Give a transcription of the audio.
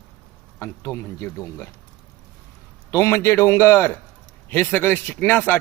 आणि तो म्हणजे डोंगर, तो म्हणजे डोंगर. हे सगळे शिकण्यासाठी.